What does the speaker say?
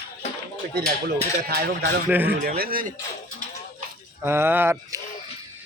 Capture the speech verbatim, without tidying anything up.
ไปที่แหลกบุหรี่จะท้ายลงท้ายลงบุหรี่เลี้ยงเลย อ่า